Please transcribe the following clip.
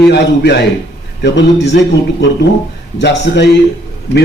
आज उभी आहे, त्याबद्दल तिचंही कौतुक करतो. जास्त काही मी.